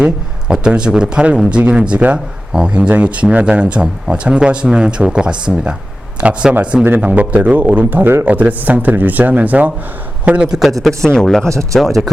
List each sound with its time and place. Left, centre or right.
0.0 s speech: centre
10.2 s speech: right
10.6 s speech: centre
11.0 s speech: centre